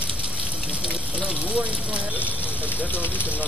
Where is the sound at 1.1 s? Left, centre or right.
Right.